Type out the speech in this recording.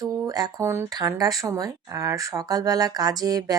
এখন ঠান্ডার সময় আর সকালবেলা কাজে।